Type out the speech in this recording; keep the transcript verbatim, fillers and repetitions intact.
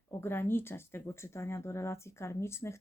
ograniczać tego czytania do relacji karmicznych.